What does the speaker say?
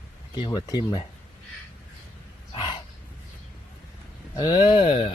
กี้หัวทิ่มเลย เออ